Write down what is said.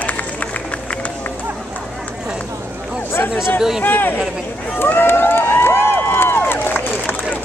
Okay. All of a sudden there's a billion people ahead of me.